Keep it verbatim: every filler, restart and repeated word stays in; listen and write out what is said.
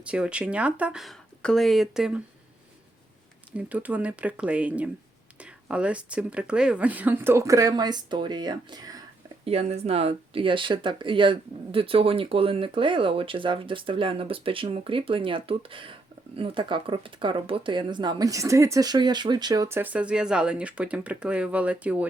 Ці оченята клеїти. І тут вони приклеєні. Але з цим приклеюванням то окрема історія. Я не знаю, я ще так, я до цього ніколи не клеїла очі, завжди вставляю на безпечному кріпленні, а тут, ну, така кропітка робота, я не знаю, мені здається, що я швидше оце все зв'язала, ніж потім приклеювала ті очі.